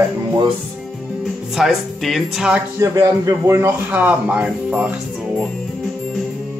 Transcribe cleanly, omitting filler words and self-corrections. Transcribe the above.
Muss. Das heißt, den Tag hier werden wir wohl noch haben, einfach so.